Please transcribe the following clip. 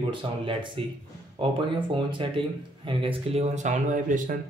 Good sound. Let's see. Open your phone setting and guys click on sound vibration.